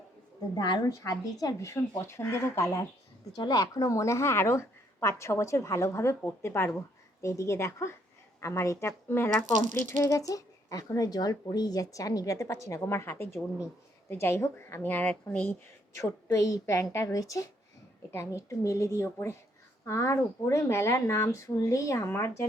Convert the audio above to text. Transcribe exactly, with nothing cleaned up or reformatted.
তো দারুণ স্বাদ দিয়েছে আর ভীষণ পছন্দেরও কালার। তো চলো, এখনও মনে হয় আরও পাঁচ ছ বছর ভালোভাবে পরতে পারবো। তো এদিকে দেখো আমার এটা মেলা কমপ্লিট হয়ে গেছে, এখনও জল পড়েই যাচ্ছে, আর নিগড়াতে পারছি না গো, আমার হাতে জোর নেই। তো যাই হোক, আমি আর এখন এই ছোট্ট এই প্যান্টটা রয়েছে, এটা আমি একটু মেলে দিই ওপরে। আর ওপরে মেলার নাম শুনলেই আমার যেন।